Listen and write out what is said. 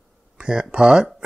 pot.